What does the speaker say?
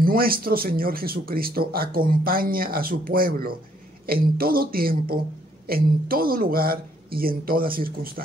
Nuestro Señor Jesucristo acompaña a su pueblo en todo tiempo, en todo lugar y en toda circunstancia.